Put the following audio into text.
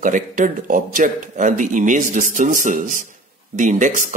Corrected object and the image distances, the index